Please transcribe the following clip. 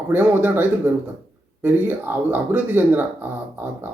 అప్పుడు ఏమవుతుందంటే రైతులు పెరుగుతారు. పెరిగి అభివృద్ధి చెందిన.